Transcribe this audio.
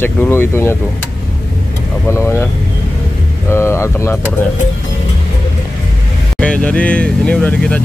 Cek dulu itunya tuh, apa namanya, alternatornya. Oke, jadi ini udah kita